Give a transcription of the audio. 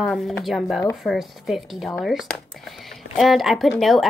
Jumbo for $50. And I put no